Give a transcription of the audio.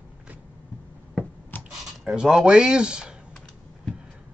As always,